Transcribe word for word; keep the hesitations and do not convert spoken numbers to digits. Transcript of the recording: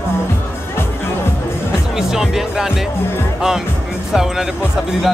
Es una misión bien grande, um, una responsabilidad.